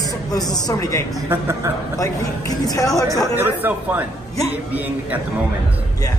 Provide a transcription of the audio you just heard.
There's just so many games. Like, can you tell how excited It was so fun. Yeah. Being at the moment. Yeah.